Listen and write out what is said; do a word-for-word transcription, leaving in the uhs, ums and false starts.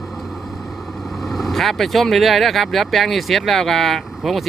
ครับไปชมเรื่อยๆนะครับเดี๋ยวแปลงนี้เสร็จแล้วก็ผมก็สิ